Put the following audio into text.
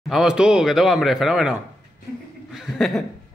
Vamos tú, que tengo hambre, fenómeno.